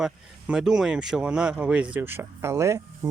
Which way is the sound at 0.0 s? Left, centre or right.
Centre.